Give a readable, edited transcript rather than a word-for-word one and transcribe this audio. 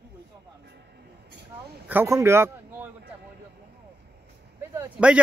Không, không được. Ngồi còn chẳng ngồi được đúng không? Bây giờ.